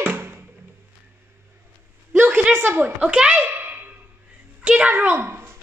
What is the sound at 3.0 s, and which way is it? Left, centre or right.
Speech, centre.